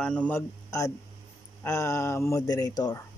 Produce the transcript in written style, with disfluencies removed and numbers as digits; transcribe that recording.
Paano mag-add moderator.